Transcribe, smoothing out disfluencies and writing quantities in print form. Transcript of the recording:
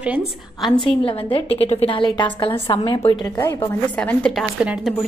Friends, அன்சீனில் வந்து ticket to finale டாஸ்க்கெல்லாம் செம்மையாக போயிட்டுருக்கு. இப்போ வந்து 7th task நடந்து.